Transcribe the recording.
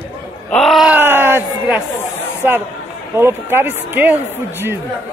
Ah, desgraçado. Falou pro cara esquerdo, fudido.